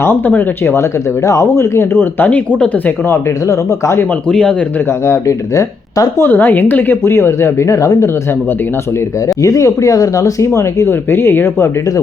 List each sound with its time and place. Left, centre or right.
0.0 s speech: left
0.7 s a woman's voice: left
3.1 s speech: left
4.3 s speech: centre
5.0 s speech: left
6.2 s a woman's voice: left
9.4 s speech: left